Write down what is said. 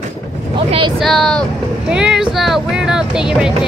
Okay, so here's the weirdo thingy right there.